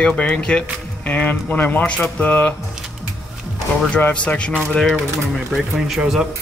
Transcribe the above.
Bearing kit, and when I wash up the overdrive section over there, when my brake clean shows up,